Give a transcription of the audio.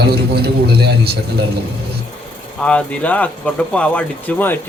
ഒരു പോയിന്റ് കൂടുതലേ അനീഷേട്ടൻ ഉണ്ടായിരുന്നുള്ളൂ. ആദില അക്ബറിന്റെ പാവം അടിച്ചു മാറ്റി.